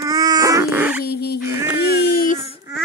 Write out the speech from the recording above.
Hihihi.